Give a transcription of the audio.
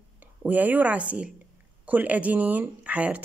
ويا يوراسيل، كل أدينين.